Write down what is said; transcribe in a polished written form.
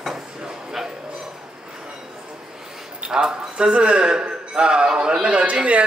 好，这是我们那个今年。